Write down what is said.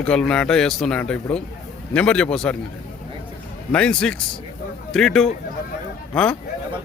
ఉన్నాయట, వేస్తున్నాయట ఇప్పుడు. నెంబర్ చెప్పు సార్. 9632.